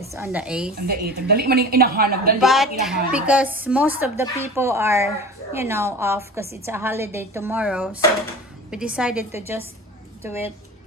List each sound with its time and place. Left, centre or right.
0.0 s a woman's voice: centre
0.8 s a woman's voice: right
2.4 s a woman's voice: centre